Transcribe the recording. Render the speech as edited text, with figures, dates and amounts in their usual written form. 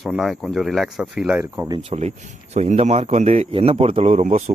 சொன்னால் கொஞ்சம் ரிலாக்ஸாக ஃபீலாக இருக்கும் அப்படின்னு சொல்லி. ஸோ இந்த மார்க் வந்து என்னை பொறுத்தளவு ரொம்ப.